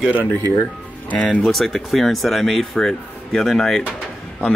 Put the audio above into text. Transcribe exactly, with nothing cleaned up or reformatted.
Good under here, and looks like the clearance that I made for it the other night on the